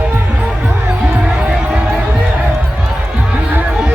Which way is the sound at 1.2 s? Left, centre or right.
Centre.